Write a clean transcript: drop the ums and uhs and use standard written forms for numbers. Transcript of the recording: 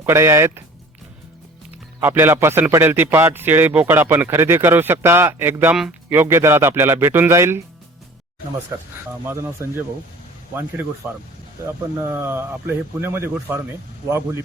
बोकडे आहेत. आपल्याला पसंत पडेल ती पाट, शेळी, बोकड आपण खरेदी करू शकता. एकदम योग्य दरात आपल्याला भेटून जाईल. नमस्कार, माझं नाव संजय भाऊ, वानखेडे गोट फार्म. तर आपण आपलं हे पुण्यामध्ये गोट फार्म आहे, वाघोली.